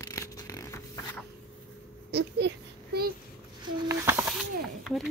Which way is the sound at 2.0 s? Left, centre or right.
Right.